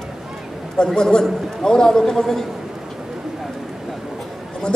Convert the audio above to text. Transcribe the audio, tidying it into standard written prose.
Bueno, ahora a lo que hemos venido.